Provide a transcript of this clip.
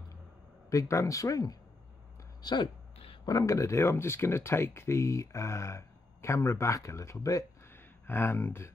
Big band swing. So what I'm going to do, I'm just going to take the camera back a little bit and